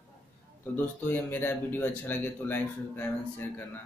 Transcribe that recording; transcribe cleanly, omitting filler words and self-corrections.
तो दोस्तों ये मेरा वीडियो अच्छा लगे तो like, subscribe and share करना।